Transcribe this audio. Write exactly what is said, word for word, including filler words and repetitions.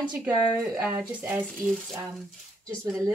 To go uh, just as is, um, just with a little.